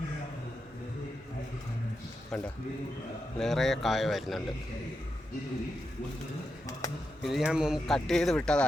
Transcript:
കണ്ടോ, നിറയെ കായ വരുന്നുണ്ട്. ഇത് ഞാൻ കട്ട് ചെയ്ത് വിട്ടതാണ്.